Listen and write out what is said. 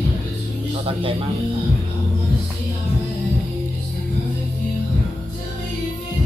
เราตั้งใจมากเลยค่ะ